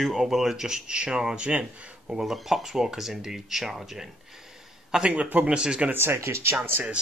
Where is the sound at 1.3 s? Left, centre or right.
Right.